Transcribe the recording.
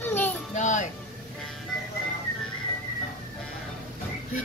Rồi.